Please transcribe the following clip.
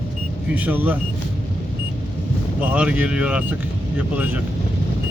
İnşallah bahar geliyor, artık yapılacak.